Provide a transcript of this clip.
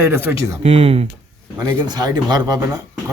এটা চটে যাবে, মানে এখানে সাইডে ভর পাবে না।